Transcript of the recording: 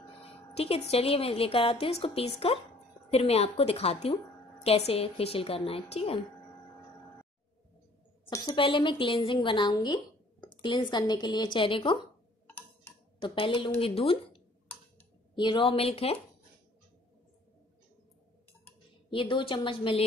ठीक है, तो चलिए मैं लेकर आती हूँ इसको पीस कर, फिर मैं आपको दिखाती हूँ कैसे फेशियल करना है। ठीक है, सबसे पहले मैं क्लींजिंग बनाऊंगी, क्लींज करने के लिए चेहरे को। तो पहले लूँगी दूध, ये रॉ मिल्क है, ये 2 चम्मच मैं ले।